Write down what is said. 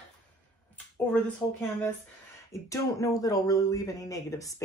over this whole canvas. I don't know that I'll really leave any negative space.